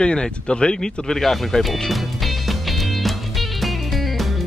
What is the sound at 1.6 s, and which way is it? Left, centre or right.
Music, centre.